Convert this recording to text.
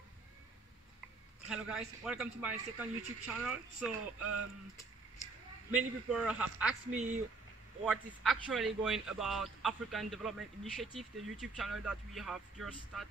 Hello guys, welcome to my second YouTube channel. So many people have asked me what is actually going about African Development Initiative, the YouTube channel that we have just started.